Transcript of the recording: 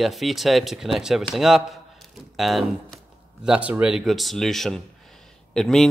PTFE tape to connect everything up, and that's a really good solution. It means